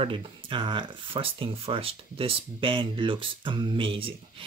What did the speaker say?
First thing first, this band looks amazing.